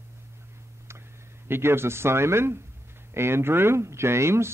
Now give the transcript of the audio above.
He gives us Simon, Andrew, James,